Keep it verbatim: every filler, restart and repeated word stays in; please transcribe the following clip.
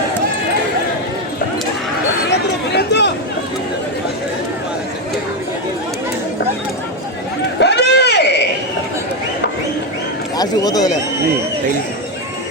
పది. లాస్ట్ పోతుందిలే.